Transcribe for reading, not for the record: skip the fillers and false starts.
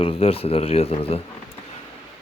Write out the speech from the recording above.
Derseler cihazınıza.